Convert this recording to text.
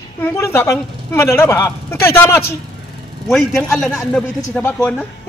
Gurin zaɓen madaraba kai ta ma ci. Wai dan Allah na Annabi, ita ce ta baka wannan?